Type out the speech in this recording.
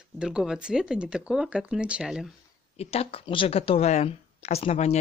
Другого цвета, не такого, как в начале. Итак, уже готовое основание.